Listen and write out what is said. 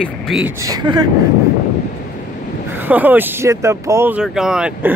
Beach. Oh shit, the poles are gone.